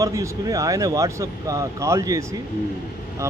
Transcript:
తీసుకుని ఆయన WhatsApp call చేసి.